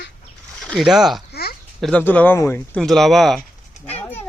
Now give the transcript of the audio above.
এটা? এটা দাম তুলাবা মুই, তুমি তুলাবা।